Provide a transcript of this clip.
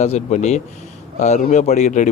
Set பண்ணி அருமையாக படிக்கட்டு ரெடி.